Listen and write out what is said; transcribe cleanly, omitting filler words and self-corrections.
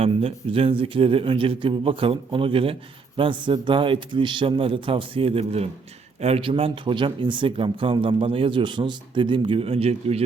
Önemli. Üzerinizdekileri öncelikle bir bakalım. Ona göre ben size daha etkili işlemler de tavsiye edebilirim. Ercüment Hocam Instagram kanalından bana yazıyorsunuz. Dediğim gibi öncelikle